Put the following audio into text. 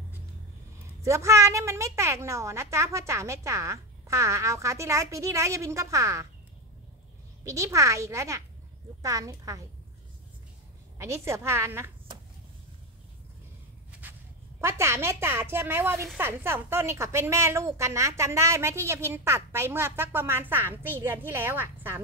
เสือพานเนี่ยมันไม่แตกหน่อนะจ๊ะพ่อจ๋าแม่จ๋าผ่าเอาค่ะที่แล้วปีที่แล้วยายพินก็ผ่า ปีนี้ผ่าอีกแล้วเนี่ยลูกตาลนี่ผ่า อันนี้เสือพานนะ พ่อจ๋าแม่จ๋าเชื่อไหมว่าวินสันสองต้นนี่เขาเป็นแม่ลูกกันนะจำได้ไหมที่ยายพินตัดไปเมื่อสักประมาณ 3-4 เดือนที่แล้วอ่ะ3